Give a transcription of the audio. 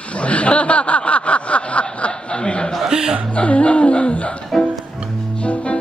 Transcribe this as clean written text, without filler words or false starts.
Here we go.